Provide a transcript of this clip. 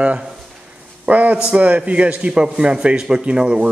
Well, it's if you guys keep up with me on Facebook, you know that we're